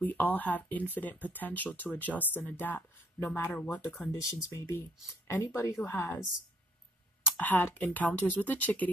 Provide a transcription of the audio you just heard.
We all have infinite potential to adjust and adapt, no matter what the conditions may be. Anybody who has had encounters with the Chickadee